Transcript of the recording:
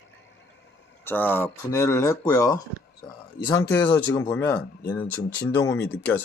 자, 분해를 했고요. 자, 이 상태에서 지금 보면 얘는 지금 진동음이 느껴져.